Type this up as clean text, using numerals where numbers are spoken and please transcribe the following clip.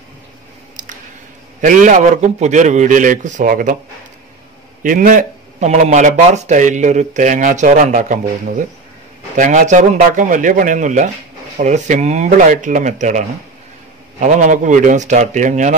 എല്ലാവർക്കും പുതിയൊരു വീഡിയോയിലേക്ക് സ്വാഗതം. ഇന്ന് നമ്മൾ മലബാർ സ്റ്റൈലിലൊരു തേങ്ങാച്ചോറ് ഉണ്ടാക്കാൻ പോകുന്നത്. തേങ്ങാച്ചോറ് ഉണ്ടാക്കാൻ വലിയ പണിയൊന്നുമില്ല, വളരെ സിമ്പിളായിട്ടുള്ള മെത്തേഡാണ്. അപ്പോൾ നമുക്ക് വീഡിയോ സ്റ്റാർട്ട് ചെയ്യാം. ഞാൻ